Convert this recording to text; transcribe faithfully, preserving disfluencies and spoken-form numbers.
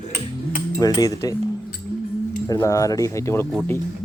Weld ചെയ്തിട്ട് ഒരു നാലടി ഹൈറ്റും കൂടെ കൂട്ടി.